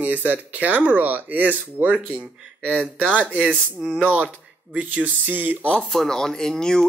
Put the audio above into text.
Is that camera is working, and that is not which you see often on a new